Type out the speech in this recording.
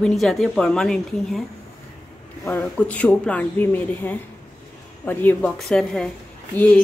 भी नहीं जाते, परमानेंट ही हैं। और कुछ शो प्लांट भी मेरे हैं। और ये बॉक्सर है, ये।